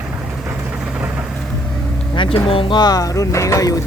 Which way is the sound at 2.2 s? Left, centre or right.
Left.